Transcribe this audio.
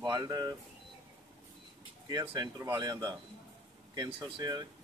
World care centre والیاں دا کینسر۔